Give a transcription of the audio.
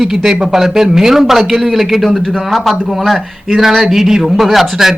கிட்ட இப்ப பல பேர் மேலும் பல கேள்விகளை கேட்டு வந்துட்டு இருக்காங்கன்னா பாத்துக்கோங்களேன். இதனால டிடி ரொம்பவே அப்செட்.